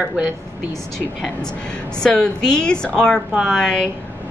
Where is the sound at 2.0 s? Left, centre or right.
Centre.